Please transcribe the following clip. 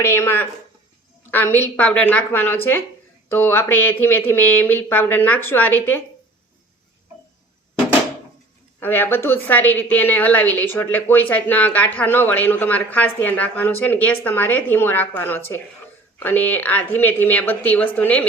આપણે એમાં આ મિલ્ક પાવડર નાખવાનો છે. તો આપણે ધીમે ધીમે મિલ્ક પાવડર નાખશું આ રીતે. હવે આ બધું જ સારી રીતે એને હલાવી લઈશું, એટલે કોઈ જાતના ગાંઠા ન વળે એનું તમારે ખાસ ધ્યાન રાખવાનું છે ને ગેસ તમારે ધીમો રાખવાનો છે. અને આ ધીમે ધીમે આ બધી વસ્તુને.